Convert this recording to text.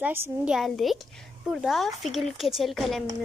Şimdi geldik. Burada figürlü keçeli kalemimiz.